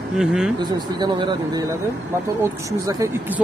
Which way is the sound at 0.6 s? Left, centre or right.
Centre.